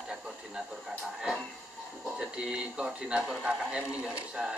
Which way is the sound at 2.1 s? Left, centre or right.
Centre.